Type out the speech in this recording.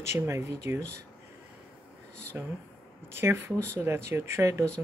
Watching my videos. So be careful so that your thread doesn't.